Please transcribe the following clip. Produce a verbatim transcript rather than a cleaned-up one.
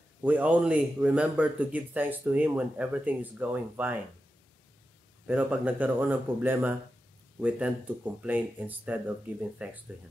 We only remember to give thanks to Him when everything is going fine. Pero pag nagkaroon ng problema, we tend to complain instead of giving thanks to Him.